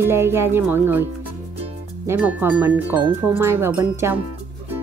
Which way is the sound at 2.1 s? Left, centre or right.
Centre.